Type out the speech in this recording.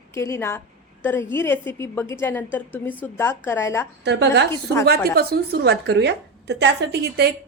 केली ना, तर ही रेसिपी बघितल्यानंतर तुम्ही सुद्धा करायला तर बघा, नक्कीच भाग पडाल. सुरुवातीपासून सुरुवात करूया. तर त्यासाठी इथे एक